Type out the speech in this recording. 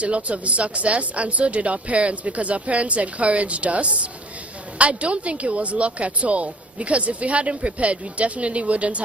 A lot of success, and so did our parents, because our parents encouraged us. I don't think it was luck at all, because if we hadn't prepared, we definitely wouldn't.